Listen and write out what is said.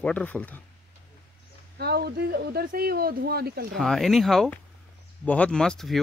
Waterfall था। हाँ, उधर से ही वो धुआं निकल रहा है। हाँ, एनी how बहुत मस्त व्यू।